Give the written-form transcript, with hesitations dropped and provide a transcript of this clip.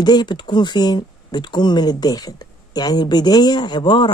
البداية بتكون فين؟ بتكون من الداخل. يعني البداية عبارة.